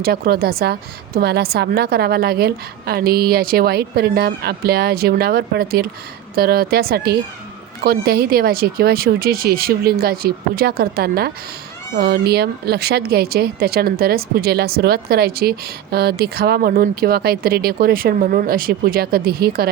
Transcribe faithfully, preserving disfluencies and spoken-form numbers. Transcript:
क्रोधाचा तुम्हाला सामना करावा लागेल आणि याचे वाईट परिणाम आपल्या जीवनावर पडतील. तर त्यासाठी कोणत्याही देवाची किंवा शिवजीची, शिवलिंगाची पूजा करताना नियम लक्षात घ्यायचे, त्याच्यानंतरच पूजेला सुरुवात करायची. दिखावा म्हणून किंवा काहीतरी डेकोरेशन म्हणून अशी पूजा कधीही करायची.